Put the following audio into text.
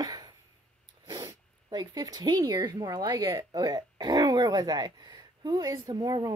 Like 15 years more like it. Okay, where was I? Who is the more